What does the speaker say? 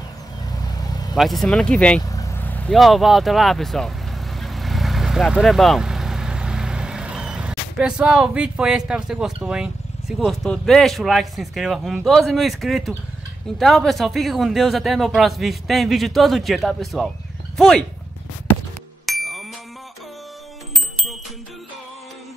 Vai ser semana que vem. E ó, o Walter lá, pessoal. O trator é bom. Pessoal, o vídeo foi esse, espero que você gostou, hein? Se gostou, deixa o like, se inscreva, rumo 12 mil inscritos. Então, pessoal, fica com Deus, até meu próximo vídeo. Tem vídeo todo dia, tá, pessoal? Fui!